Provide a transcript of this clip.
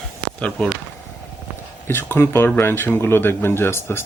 তারপর কিছুক্ষণ পর ব্রাইন শ্রিম্পগুলো দেখবেন যে আস্তে আস্তে।